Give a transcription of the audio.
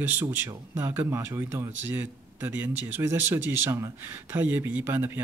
个诉求，那跟马球运动有直接的连结，所以在设计上呢，它也比一般的皮。